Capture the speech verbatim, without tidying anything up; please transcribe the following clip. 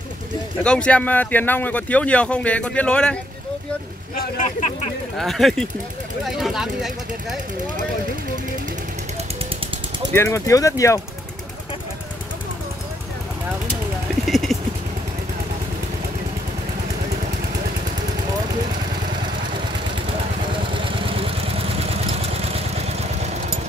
Các ông xem tiền nong này còn thiếu nhiều không để con biết lối đấy. À. Tiền còn thiếu rất nhiều.